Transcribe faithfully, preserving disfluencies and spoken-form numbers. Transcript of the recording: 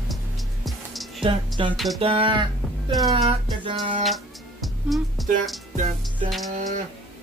Dun, dun, dun, dun, dun, dun, dun, dun, dun, dun.